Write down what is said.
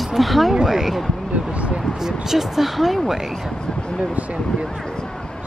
The highway. Just the highway. Window to San Pietro.